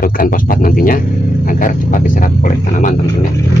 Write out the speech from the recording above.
Larutkan fosfat nantinya agar cepat diserap oleh tanaman teman-teman ya.